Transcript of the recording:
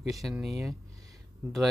नहीं है।